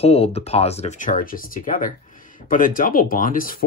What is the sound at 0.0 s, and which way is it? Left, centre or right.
Speech, left.